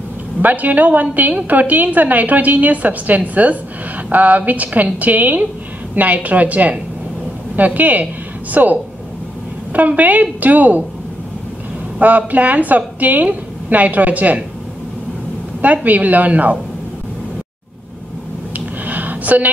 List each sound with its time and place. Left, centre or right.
0.4 s a woman's voice: right
12.0 s a woman's voice: right
15.6 s a woman's voice: right
18.9 s a sound: right